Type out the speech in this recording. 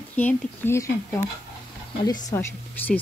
Quente aqui, gente, ó. Olha só, gente, pra vocês.